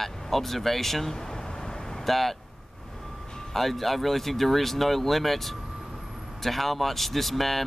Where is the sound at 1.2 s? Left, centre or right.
Left.